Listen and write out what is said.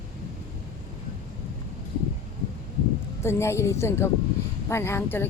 ต้นใหญ่อีหลีต้นกับว่านหางจระ